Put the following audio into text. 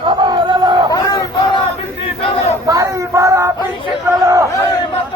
খবর এলো, বাড়ি ভাড়া বৃদ্ধি পেল। বাড়ি ভাড়া বৃদ্ধি পেল।